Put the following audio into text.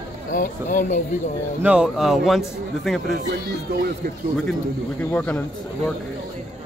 I don't know if we gonna. No, once the thing of it is, When these go, we just get closer we can work on it. Work.